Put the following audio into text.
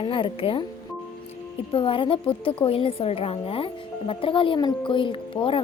இருக்குது. இப்போ வரத புத்து கோயில்னு சொல்கிறாங்க. பத்திரகாளியம்மன் கோயிலுக்கு போகிற.